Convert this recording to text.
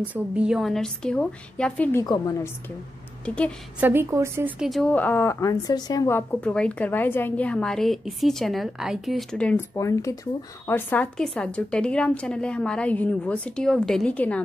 हो, BA honours के हो या फिर बीकॉम ऑनर्स के हो, ठीक है। सभी कोर्सेज के जो आंसर्स हैं वो आपको प्रोवाइड करवाए जाएंगे हमारे इसी channel IQ students point के थ्रू, और साथ के साथ जो टेलीग्राम चैनल है हमारा यूनिवर्सिटी ऑफ दिल्ली के नाम।